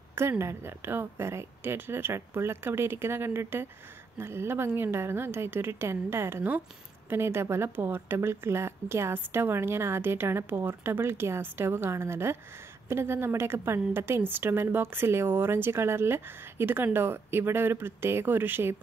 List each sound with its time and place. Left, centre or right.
0.1 s a woman's voice: right